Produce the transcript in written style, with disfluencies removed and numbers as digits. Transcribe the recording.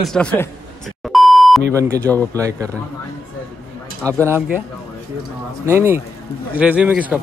Stuff है। मी बन के जॉब अप्लाई कर रहे हैं। आपका नाम क्या है? नहीं, रेज्यूमे किसका?